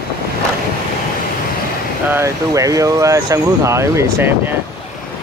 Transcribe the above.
Rồi, tôi quẹo vô sân Phú Thọ để quý vị xem nha.